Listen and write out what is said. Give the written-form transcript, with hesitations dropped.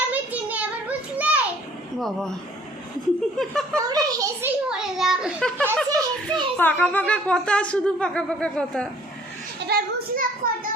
আমি চিনি, এবার বুঝলে? বাবা। তোমরা হেসেই মরে যাও, হেসে হেসে হেসে। পাকা পাকা কথা, শুধু পাকা পাকা কথা। এবার বুঝলাম কত।